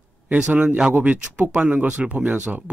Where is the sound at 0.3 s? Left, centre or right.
Right.